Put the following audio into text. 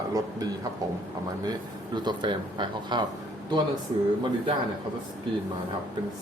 รถดีครับผมประมาณนี้ดูตัวเฟรมไปคร่าวๆตัวหนังสือมาริด้าเนี่ยเขาจะสกรีนมานะครับเป็น